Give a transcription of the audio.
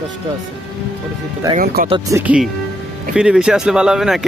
কষ্ট আছে, পরিচিত। তা এখন কথা হচ্ছে কি, ফিরে বেশি আসলে ভালো হবে নাকি?